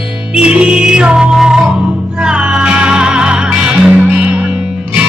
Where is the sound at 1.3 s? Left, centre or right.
Centre.